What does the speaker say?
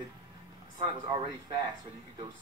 Sonic was already fast, but you could go.